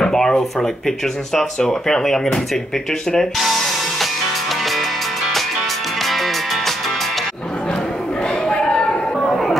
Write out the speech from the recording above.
Borrow for like pictures and stuff. So apparently I'm gonna be taking pictures today.